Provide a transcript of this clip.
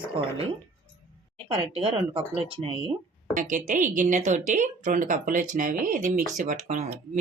వేసుకోవాలి. కరెక్ట్గా 2 కప్పులు వచ్చినాయి. నాకైతే ఈ గిన్నెతోటి 2 కప్పులు వచ్చినవి. ఇది మిక్సీ పట్టుకొని.